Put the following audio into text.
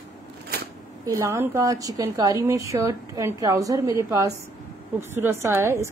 एलान का चिकनकारी में shirt and trouser मेरे पास खूबसूरत सा है।